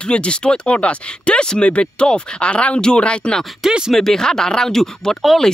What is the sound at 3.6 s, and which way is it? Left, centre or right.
Speech, centre.